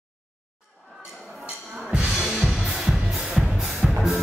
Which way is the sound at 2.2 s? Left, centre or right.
Centre.